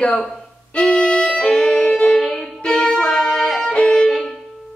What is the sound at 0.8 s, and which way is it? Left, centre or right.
Music, centre.